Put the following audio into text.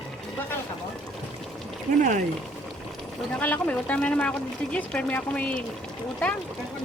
Bakal ka mo? Nanay. Uy, nakala ko may utang na naman ako dito, Jess. Pero may ako may utang.